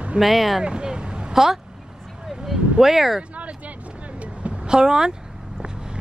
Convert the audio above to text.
Man. Huh? Where? There's not a dent. Hold on.